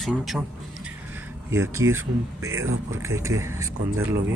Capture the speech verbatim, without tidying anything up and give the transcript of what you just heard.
Cincho. Y aquí es un pedo porque hay que esconderlo bien.